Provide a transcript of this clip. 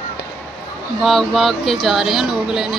भाग भाग के जा रहे हैं लोग लेने।